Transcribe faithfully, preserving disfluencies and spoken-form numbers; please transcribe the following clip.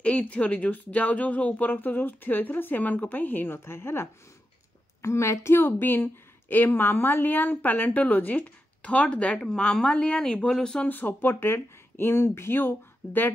ଏଇ ଥିଓରି ଯେଉଁ ଯାଉ ଯେଉଁ ସବୁ ଉପରୋକ୍ତ ଯେଉଁ ଥିଓରି ଥିଲା ସେମାନଙ୍କ ପାଇଁ ହେଇନଥାଏ ହେଲା। Matthew Bean, a mammalian paleontologist, thought that mammalian evolution supported in view that.